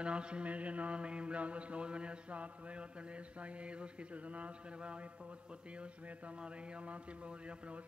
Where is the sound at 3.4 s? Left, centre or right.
Right.